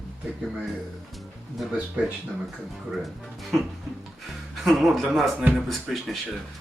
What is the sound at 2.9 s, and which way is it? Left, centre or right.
Speech, centre.